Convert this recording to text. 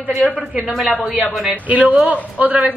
interior porque no me la podía poner. Y luego otra vez.